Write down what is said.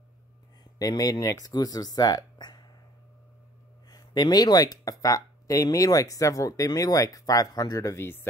They made an exclusive set. They made like 500 of these sets.